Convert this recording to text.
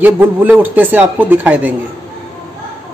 ये बुलबुले उठते से आपको दिखाई देंगे।